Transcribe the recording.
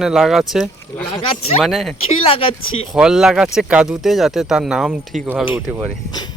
লাগাচ্ছে, মানে কি লাগাচ্ছি? ফল লাগাচ্ছে কাদুতে, যাতে তার নাম ঠিকভাবে উঠে পড়ে।